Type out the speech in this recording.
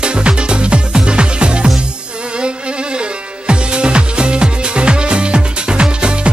(no speech)